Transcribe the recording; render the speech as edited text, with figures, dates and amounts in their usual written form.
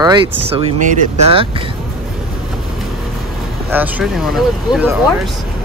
We made it back. Astrid, you want to do the honors?